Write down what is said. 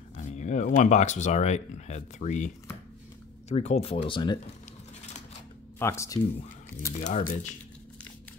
I mean, one box was all right. Had three cold foils in it. Box two, garbage.